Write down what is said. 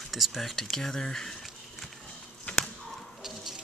Put this back together.